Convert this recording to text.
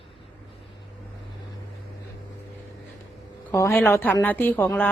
ขอให้เราทำหน้าที่ของเรา